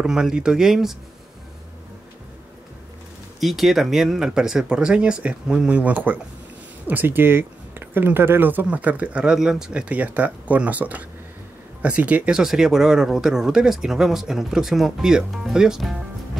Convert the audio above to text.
Maldito Games. Y que también, al parecer por reseñas, es muy muy buen juego. Así que creo que le entraré a los dos más tarde a Radlands. Este ya está con nosotros. Así que eso sería por ahora, routeros, routeras, y nos vemos en un próximo video. Adiós.